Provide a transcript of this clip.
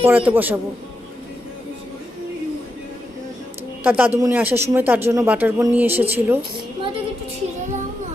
পড়াতে বসাবো। তার দাদুমণি আসার সময় তার জন্য বাটার বন নিয়ে এসেছিল। মা, তোকে একটু ছিঁড়ে দাও না।